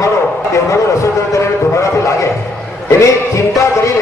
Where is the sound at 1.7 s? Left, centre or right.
Left.